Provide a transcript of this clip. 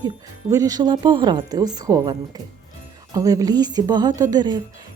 Вирішила пограти у схованки. Але в лісі багато дерев.